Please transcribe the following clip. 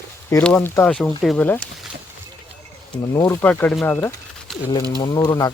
ಇರುವಂಥ ಶುಂಠಿ ಬೆಲೆ ಒಂದು 100 ರೂಪಾಯಿ ಕಡಿಮೆ ಆದರೆ ಇಲ್ಲಿ 300 4.